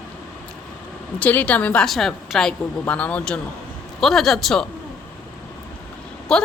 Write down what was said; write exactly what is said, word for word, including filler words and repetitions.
জেলিটা আমি বাসায় ট্রাই করব বানানোর জন্য। কোথায় যাচ্ছ? কোথায়?